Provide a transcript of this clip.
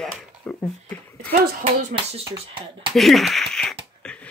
It's about as hollow as my sister's head.